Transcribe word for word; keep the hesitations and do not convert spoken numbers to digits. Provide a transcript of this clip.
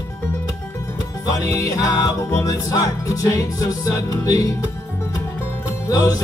Funny how a woman's heart can change so suddenly. Close.